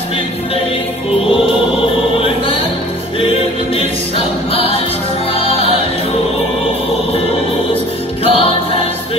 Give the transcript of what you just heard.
Been faithful, amen. In the midst of my trials, God has been.